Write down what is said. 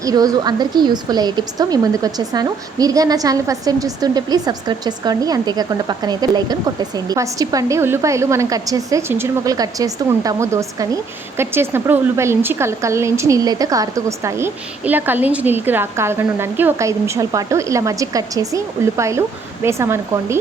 ఈరోజు అందరికీ యూస్ఫుల్ అయ్యే టిప్స్తో మీ ముందుకు వచ్చేసాను. మీరుగా నా channel first time చూస్తుంటే ప్లీజ్ సబ్స్క్రైబ్ చేసుకోండి. అంతేకాకుండా పక్కనైతే బెల్ ఐకాన్ కొట్టేసేయండి. ఫస్ట్ టిప్ అండి, ఉల్లిపాయలు మనం కట్ చేస్తే చిన్న చిన్న ముక్కలు కట్ చేస్తూ ఉంటాము దోసకని. కట్ చేసినప్పుడు ఉల్లిపాయల నుంచి కళ్ళ నుంచి నీళ్ళు అయితే కారుతూ వస్తాయి. ఇలా కళ్ళ నుంచి నీళ్ళు కారకుండా ఉండడానికి ఒక 5 నిమిషాల పాటు ఇలా మజ్జిగ కట్ చేసి ఉల్లిపాయలు వేసామనుకోండి.